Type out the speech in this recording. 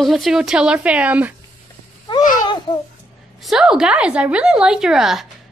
Let's go tell our fam. So, guys, I really like your